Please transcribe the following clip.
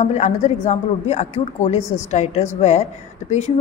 Another example would be acute cholecystitis, where the patient